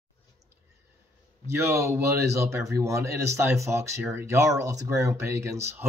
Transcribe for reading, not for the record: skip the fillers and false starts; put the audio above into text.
Yo, what is up everyone? It is Time Fox here, Jarl of the Greyhound Pagans.